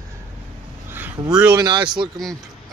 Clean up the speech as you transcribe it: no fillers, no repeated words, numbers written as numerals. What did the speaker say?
Really nice looking